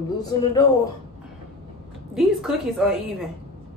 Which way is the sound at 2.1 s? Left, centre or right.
Centre.